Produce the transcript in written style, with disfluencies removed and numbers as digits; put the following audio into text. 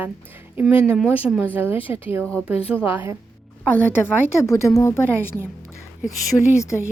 І ми не можемо залишити його без уваги. Але давайте будемо обережні. Якщо ліс дає